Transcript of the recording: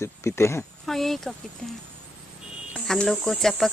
पीते हैं? हाँ, यहीं का पीते हैं। हम लोग को चापाकल।